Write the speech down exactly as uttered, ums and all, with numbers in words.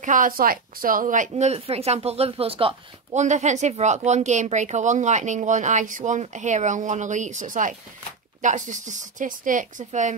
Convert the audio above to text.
Cards like, so like for example, Liverpool's got one defensive rock, one game breaker, one lightning, one ice, one hero, and one elite. So it's like, that's just the statistics of them.